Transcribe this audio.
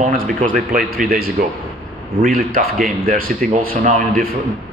Opponents because they played 3 days ago. Really tough game. They're sitting also now in a different.